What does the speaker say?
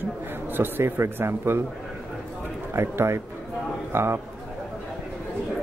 So say for example, I type up.